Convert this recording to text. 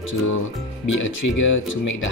to be a trigger to make the